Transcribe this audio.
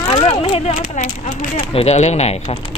เอาเลือกไม่ให้เลือกไม่เป็นไร เอาให้เลือก หนูจะเอาเรื่องไหนคะ?